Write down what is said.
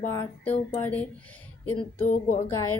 বা আঁটতেও পারে, কিন্তু গায়ের।